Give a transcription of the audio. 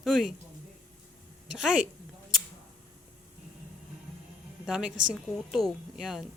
Uy! Tsakay! Dami kasing kuto. Yan.